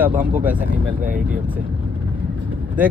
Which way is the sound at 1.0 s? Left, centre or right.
Right.